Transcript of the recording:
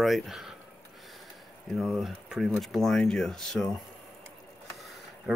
Bright, you know, pretty much blind you. So.